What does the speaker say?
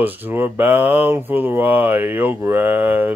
'Cause we're bound for the Rio Grande.